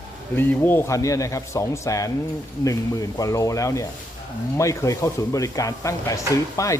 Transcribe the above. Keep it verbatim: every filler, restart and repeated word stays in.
รีโวคันนี้นะครับสองแสนหนึ่งหมื่นกว่าโลแล้วเนี่ย ไม่เคยเข้าศูนย์บริการตั้งแต่ซื้อป้าย